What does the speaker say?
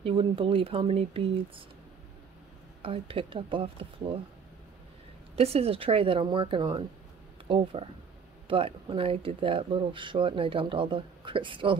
You wouldn't believe how many beads I picked up off the floor. This is a tray that I'm working on over, but when I did that little short and I dumped all the crystal.